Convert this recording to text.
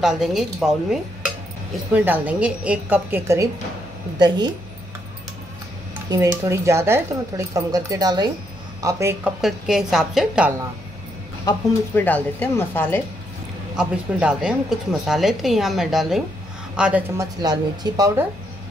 डाल देंगे एक बाउल में। इसमें डाल देंगे 1 कप के करीब दही। ये मेरी थोड़ी ज़्यादा है तो मैं थोड़ी कम करके डाल रही हूँ, आप 1 कप के हिसाब से डालना। अब हम इसमें डाल देते हैं मसाले। अब इसमें डाल रहे हैं हम कुछ मसाले। तो यहाँ मैं डाल रही हूँ आधा चम्मच लाल मिर्ची पाउडर।